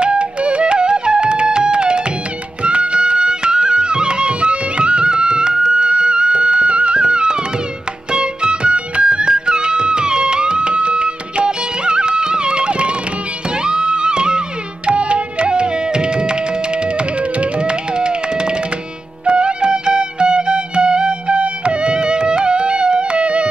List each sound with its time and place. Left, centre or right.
0.0 s music: right